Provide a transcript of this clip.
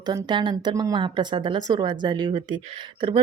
आणि त्यानंतर मग महाप्रसादाला सुरुवात झाली होती. तर.